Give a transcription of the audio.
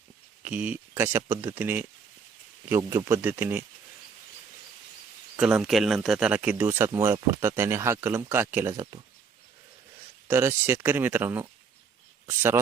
की कशा पद्धतीने योग्य पद्धतीने कलम केल्यानंतर त्याला किती दिवसात मुळ्या फुटतात आणि हा कलम का केला जातो. तर शेतकरी मित्रांनो, सर्वात